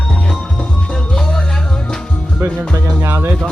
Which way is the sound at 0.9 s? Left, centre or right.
Centre.